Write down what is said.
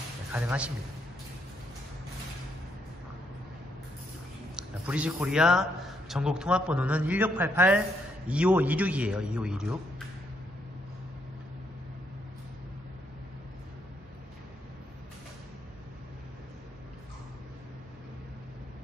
가능하십니다. 브리즈 코리아 전국 통합번호는 1688-2526이에요. 2526.